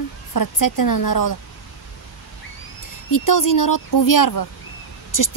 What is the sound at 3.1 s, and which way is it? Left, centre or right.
A woman's voice, left.